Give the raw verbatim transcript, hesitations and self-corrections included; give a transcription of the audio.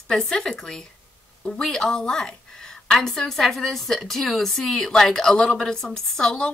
Specifically, We All Lie. I'm so excited for this to see like a little bit of some solo.